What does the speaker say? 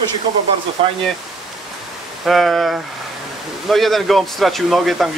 Się chowa bardzo fajnie. No jeden gołąb stracił nogę tam.